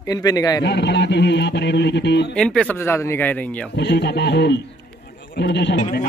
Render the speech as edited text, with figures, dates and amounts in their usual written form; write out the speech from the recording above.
इन पे निगाहें रहेंगी, यहाँ पर ऐरोली की टीम, इन पे सबसे ज्यादा निगाहें रहेंगी। अब खुशी का माहौल।